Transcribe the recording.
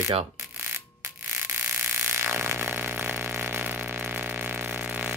Out.